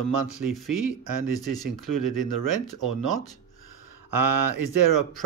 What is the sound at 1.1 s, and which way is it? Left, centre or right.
Speech, right.